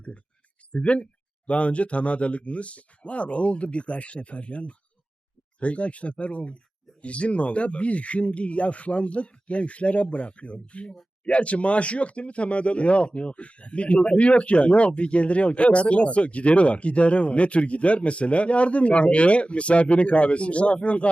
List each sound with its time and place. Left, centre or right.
0.7 s speech: left